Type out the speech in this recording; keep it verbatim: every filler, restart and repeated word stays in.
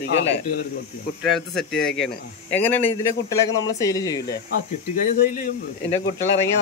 അല്ലേ? കുട്ടികളെടുത്ത് കൊടുത്തു. കുട്ടികളടുത്ത് സെറ്റ് ചെയ്തൊക്കെയാണ്. എങ്ങനെയാണ് ഇതിന്റെ കുട്ടികളൊക്കെ നമ്മൾ സെയിൽ ചെയ്യൂലേ? ആ, കിട്ടിക്കഴിഞ്ഞാൽ സെയിൽ ചെയ്യും. ഇതിന്റെ കുട്ടികളിറങ്ങി.